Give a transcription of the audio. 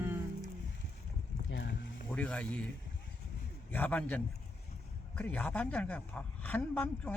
야. 우리가 이 야반전, 그래 야반전 그냥 한밤중에.